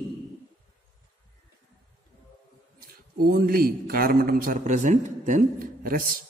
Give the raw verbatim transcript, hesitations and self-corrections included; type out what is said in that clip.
Only carbon atoms are present, then rest.